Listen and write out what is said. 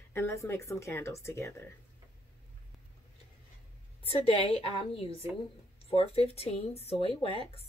And let's make some candles together. Today I'm using 415 soy wax.